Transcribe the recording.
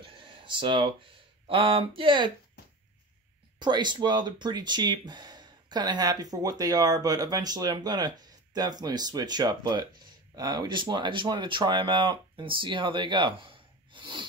So, yeah, priced well, they're pretty cheap. Kind of happy for what they are, but eventually I'm gonna definitely switch up. But I just wanted to try them out and see how they go.